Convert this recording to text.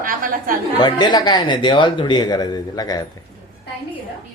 आम्हाला चालतं. बर्थडेला काय नाही, देवाला थोडी हे करायचं, तिला काय होतंय.